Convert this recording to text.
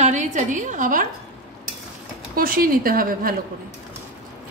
নাড়িয়ে চাড়িয়ে আবার কষিয়ে নিতে হবে ভালো করে।